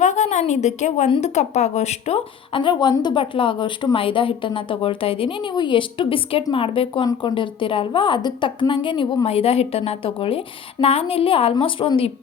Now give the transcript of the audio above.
ಇವಾಗ ನಾನು ಇದಕ್ಕೆ 1 ಕಪ್ ಆಗೋಷ್ಟು, ಅಂದರೆ ಒಂದು ಬಟ್ಲು ಆಗೋಷ್ಟು ಮೈದಾ ಹಿಟ್ಟನ್ನು ತೊಗೊಳ್ತಾ ಇದ್ದೀನಿ. ನೀವು ಎಷ್ಟು ಬಿಸ್ಕೆಟ್ ಮಾಡಬೇಕು ಅಂದ್ಕೊಂಡಿರ್ತೀರಲ್ವ, ಅದಕ್ಕೆ ತಕ್ಕನಂಗೆ ನೀವು ಮೈದಾ ಹಿಟ್ಟನ್ನು ತೊಗೊಳ್ಳಿ. ನಾನಿಲ್ಲಿ ಆಲ್ಮೋಸ್ಟ್ ಒಂದು